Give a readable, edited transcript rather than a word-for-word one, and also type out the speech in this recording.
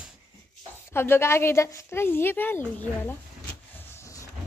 हम लोग आ गए इधर। तो ये पहन लो, ये वाला।